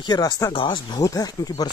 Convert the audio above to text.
देखिए रास्ता घास बहुत है क्योंकि बरसात।